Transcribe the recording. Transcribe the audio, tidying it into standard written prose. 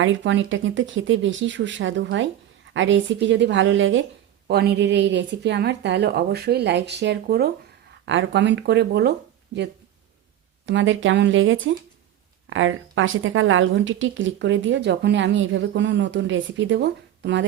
বাড়ির পনিরটা কিন্তু খেতে বেশি সুস্বাদু হয়। আর রেসিপি যদি ভালো লাগে পনিরের এই রেসিপি আমার, তাহলে অবশ্যই লাইক শেয়ার করো আর কমেন্ট করে বলো যে তোমাদের কেমন লেগেছে। আর পাশে থাকা লাল ঘন্টিটি ক্লিক করে দিও, যখনই আমি এইভাবে কোনো নতুন রেসিপি দেবো তোমাদের।